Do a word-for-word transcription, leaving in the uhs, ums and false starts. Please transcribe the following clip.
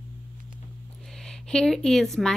Here is my